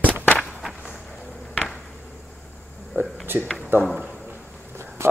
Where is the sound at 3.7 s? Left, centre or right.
Right.